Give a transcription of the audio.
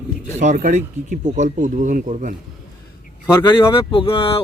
সরকারি কি কি প্রকল্প উদ্বোধন করবেন? সরকারিভাবে।